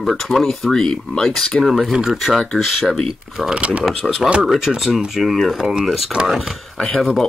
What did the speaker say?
Number 23, Mike Skinner Mahindra Tractors Chevy for R3 Motorsports. Robert Richardson Jr. owned this car. I have about